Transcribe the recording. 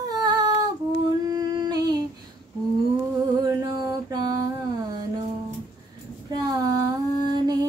লাবণ্যে পূর্ণ প্রাণ প্রাণে।